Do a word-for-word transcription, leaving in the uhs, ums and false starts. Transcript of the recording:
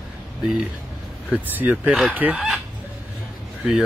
Des petits perroquets. Puis